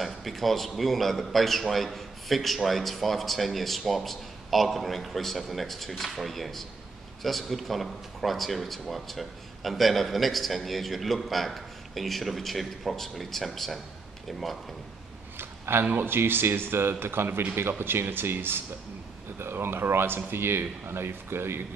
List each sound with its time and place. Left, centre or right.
0.0 s a man's voice: centre
15.3 s a man's voice: right
17.0 s speech: right
19.3 s speech: right